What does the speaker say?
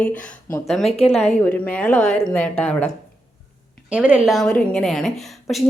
മുത്തം വയ്ക്കലായി, ഒരു മേളമായിരുന്നു കേട്ടോ അവിടെ. ഇവരെല്ലാവരും ഇങ്ങനെയാണ്. പക്ഷെ.